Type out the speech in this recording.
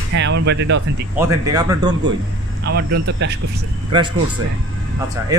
হ্যাঁ, আমার ব্যাটারিটা অথেন্টিক। অথেন্টিক। আপনার ড্রোন কই? আমার ড্রোন তো ক্র্যাশ করছে। ক্র্যাশ করছে। আচ্ছা।